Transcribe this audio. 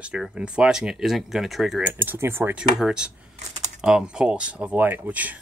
And flashing it isn't going to trigger it. It's looking for a 2 hertz pulse of light, which